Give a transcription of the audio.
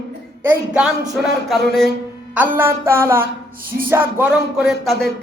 এই গান শোনার কারণে আল্লাহ তাআলা সীসা গরম করে তাদের।